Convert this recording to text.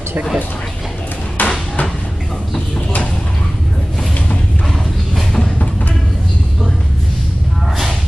Ticket.